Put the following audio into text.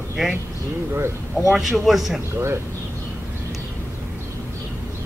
Okay? Go ahead. I want you to listen. Go ahead.